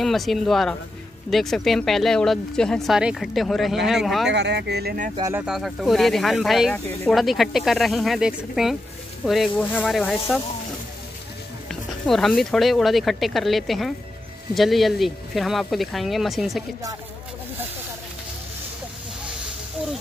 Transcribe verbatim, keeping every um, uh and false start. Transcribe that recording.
Machine द्वारा। देख सकते हैं पहले उड़द जो है सारे इकट्ठे हो रहे हैं वहाँ। अकेले ने पहले बता सकता हूँ। और ये ध्यान भाई उड़द इकट्ठे कर रहे हैं, देख सकते हैं। और एक वो है हमारे भाई साहब, और हम भी थोड़े उड़द इकट्ठे कर लेते हैं जल्दी जल्दी, फिर हम आपको दिखाएंगे मशीन से किस। और।